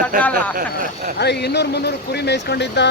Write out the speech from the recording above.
ಅರೆ 200-300 ಕುರಿ ಮೇಯಿಸ್ಕೊಂಡಿದ್ದ.